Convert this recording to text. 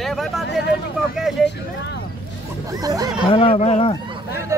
É, vai bater nele de qualquer jeito, né? Vai lá, vai lá.